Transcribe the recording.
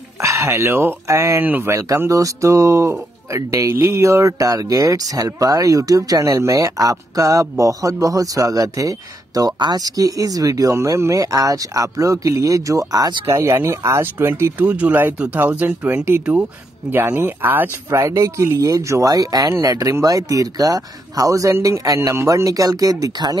Hello and welcome दोस्तों, daily your targets helper YouTube channel में आपका बहुत बहुत स्वागत है। तो आज की इस वीडियो में मैं आज आप लोगों के लिए जो आज का यानी आज 22 जुलाई 2022 यानी आज फ्राइडे के लिए जोवाई एंड लैट्रिम्बाई तीर का house ending and number निकाल के दिखाने।